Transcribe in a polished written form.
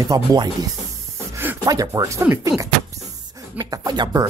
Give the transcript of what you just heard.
If a boy this, fireworks from my fingertips, make the fire burst.